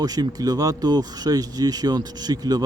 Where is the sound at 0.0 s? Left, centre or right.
Right.